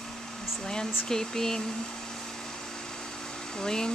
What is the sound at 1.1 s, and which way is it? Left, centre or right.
Speech, centre.